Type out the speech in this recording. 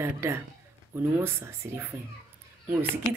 Dáadáa, òun ni wọ́n ṣàṣírí fún ẹ. N ò sì kí.